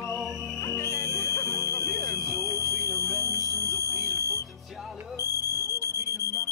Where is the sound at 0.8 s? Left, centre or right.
Left.